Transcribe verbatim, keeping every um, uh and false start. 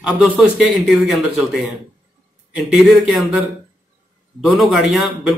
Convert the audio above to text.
अब दोस्तों इसके इंटीरियर के अंदर चलते हैं। इंटीरियर के अंदर दोनों गाड़ियां बिल्कुल।